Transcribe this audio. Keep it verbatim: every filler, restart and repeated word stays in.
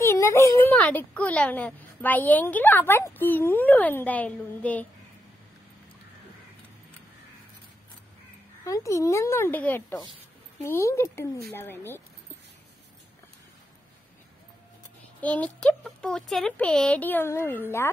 തിന്നതൊന്നും മടുക്കൂല അവന്. വയ്യെങ്കിലും അവൻ തിന്നു എന്തായാലും. എന്തേ അവൻ തിന്നുന്നുണ്ട് കേട്ടോ. മീൻ കിട്ടുന്നില്ല അവന്. എനിക്ക് പൂച്ചന് പേടിയൊന്നുമില്ല.